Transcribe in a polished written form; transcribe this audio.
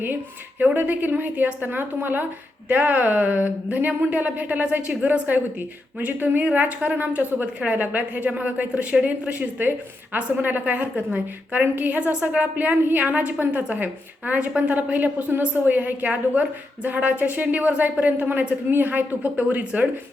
एवढं देखील माहिती असताना तुम्हाला त्या धन्या मुंड्याला भेटायला जायची गरज काय होती? म्हणजे तुम्ही राजकारण आमच्यासोबत खेळायला लागलात, ह्याच्या मागं काहीतरी षडयंत्र शिजतंय असं म्हणायला काय हरकत नाही. कारण की ह्याचा सगळा प्लॅन ही अनाजी पंथाचा आहे. अनाजी पंथाला पहिल्यापासूनच सवय आहे की अगोदर झाडाच्या शेंडीवर जाईपर्यंत म्हणायचं की मी हाय, तू फक्त वरी चढ.